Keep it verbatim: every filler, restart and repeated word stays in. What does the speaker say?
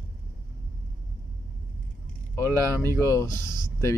Hola amigos de